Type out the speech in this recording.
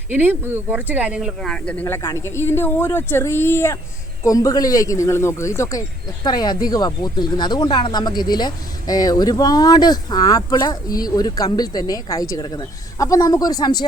ഇനി കുറച്ച് കാര്യങ്ങൾ നിങ്ങളെ കാണിക്കാം. ഇതിന്റെ ഓരോ ചെറിയ കൊമ്പുകളിലേക്ക് നിങ്ങൾ നോക്കുക, ഇതൊക്കെ എത്രയധികമാണ് പൂത്ത് നിൽക്കുന്നത്. അതുകൊണ്ടാണ് നമുക്കിതിൽ ഒരുപാട് ആപ്പിള് ഈ ഒരു കമ്പിൽ തന്നെ കായ്ച്ചു കിടക്കുന്നത്. അപ്പോൾ നമുക്കൊരു സംശയം.